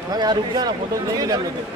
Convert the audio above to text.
Ma'am यहाँ रुक जाना, फोटो नहीं मिला।